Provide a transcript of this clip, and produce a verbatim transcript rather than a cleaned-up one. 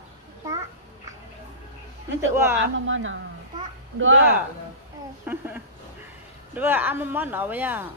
Nó tự qua. Mama nọ. Dua. Dua ama mama nó bây giờ.